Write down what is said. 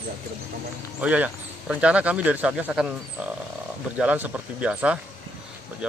Oh iya ya, rencana kami dari Satgas akan berjalan seperti biasa.